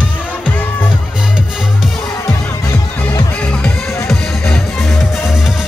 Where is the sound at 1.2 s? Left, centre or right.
Centre.